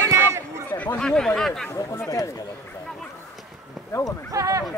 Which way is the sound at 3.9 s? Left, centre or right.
Left.